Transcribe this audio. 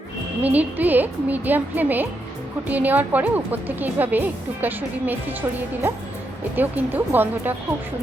Minute দুয়েক medium ফ্লেমে ফুটিয়ে নেওয়ার পরে উপর থেকে এইভাবে একটু কাসুরি মেথি ছড়িয়ে দিলাম, এতেও কিন্তু গন্ধটা খুব সুন্দর।